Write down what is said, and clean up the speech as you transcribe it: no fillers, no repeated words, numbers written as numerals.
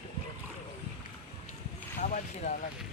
খাবার দিলা লাগে।